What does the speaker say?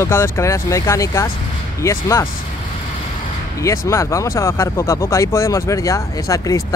Colocado escaleras mecánicas y es más, vamos a bajar poco a poco. Ahí podemos ver ya esa crista.